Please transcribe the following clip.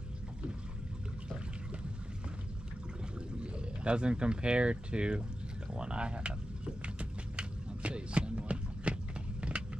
Yeah. Doesn't compare to the one I have. I'd say similar.